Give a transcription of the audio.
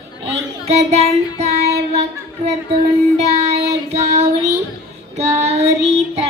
ఏకదంతాయ వక్రతుండాయ Gauri Gauri.